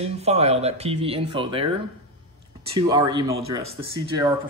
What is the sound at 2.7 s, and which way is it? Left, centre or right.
Speech, centre.